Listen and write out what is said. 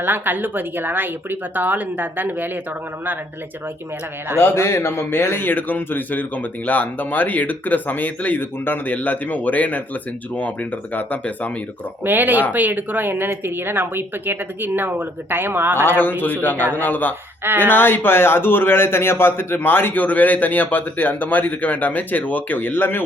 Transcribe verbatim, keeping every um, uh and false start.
கல்லு பதிக்கலாம்னா எப்படி பார்த்தாலும் இந்த அதான் வேலையை தொடங்கணும்னா ரெண்டு லட்ச ரூபாய்க்கு மேல வேலை. அதாவது நம்ம மேலையும் எடுக்கணும்னு சொல்லி சொல்லியிருக்கோம் பாத்தீங்களா? அந்த மாதிரி எடுக்கிற சமயத்துல இதுக்கு உண்டானது எல்லாத்தையுமே ஒரே நேரத்துல செஞ்சுருவோம் அப்படின்றதுக்காக தான் பேசாம இருக்கிறோம். மேலே எப்ப எடுக்கிறோம் என்னன்னு தெரியல. நம்ம இப்ப கேட்டதுக்கு இன்னும் உங்களுக்கு டைம் ஆகலன்னு சொல்லிட்டாங்க. அதனாலதான். ஏன்னா இப்ப அது ஒரு வேலையை தனியா பார்த்துட்டு, மாடிக்கு ஒரு வேலையை தனியா பார்த்துட்டு அந்த மாதிரி இருக்க வேண்டாமே. சரி ஓகே, எல்லாமே.